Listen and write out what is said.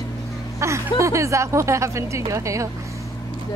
Is that what happened to your hair?